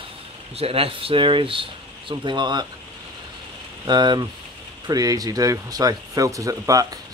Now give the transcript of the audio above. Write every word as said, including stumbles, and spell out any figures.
Is it an F series? Something like that. Um, pretty easy to do. I say filters at the back.